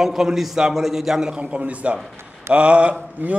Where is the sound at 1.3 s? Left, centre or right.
Right.